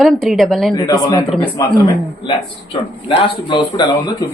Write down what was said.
₹399 మాత్రమే. మాత్రమే. లాస్ట్ చూడండి, లాస్ట్ బ్లౌజ్ కూడా ఎలా ఉందో.